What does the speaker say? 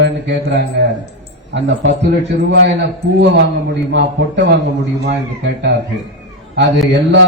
கேட்கிறாங்க. அந்த 10 லட்சம் ரூபாயில பூவை வாங்க முடியுமா, பொட்டை வாங்க முடியுமா என்று கேட்டார்கள். அது எல்லா.